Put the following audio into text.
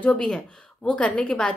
जो भी है वो करने के बाद।